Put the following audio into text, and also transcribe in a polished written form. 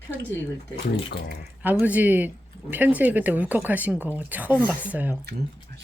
편지 읽을 때. 그러니까. 아버지 편지 읽을 때 울컥하신 거 처음 봤어요. 응?